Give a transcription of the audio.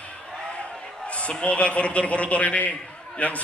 Semoga koruptor-koruptor ini yang